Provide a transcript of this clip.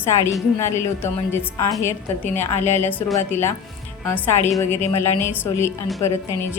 साडी घेऊन आलेलं होतं, म्हणजेच आहेर. तर तिने आल्या आल्या सुरुवातीला साडी वगैरे मला नेसवली आणि परत त्याने जी.